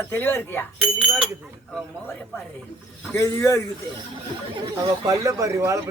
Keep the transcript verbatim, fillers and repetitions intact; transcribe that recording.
தெளிவா இருக்கியா? தெளிவா இருக்குது. அவன் முகரைய பாரு, தெளிவா இருக்குது. அவ பல்ல பாரு, வாழை.